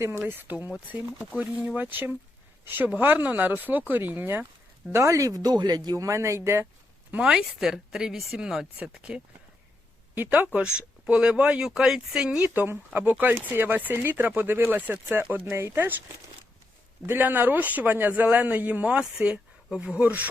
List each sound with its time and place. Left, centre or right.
0.0 s speech: right
4.9 s speech: right
5.4 s speech: right
6.0 s speech: right
7.1 s speech: centre
8.8 s speech: centre
11.6 s speech: centre
12.4 s speech: right
15.5 s speech: right
17.1 s speech: right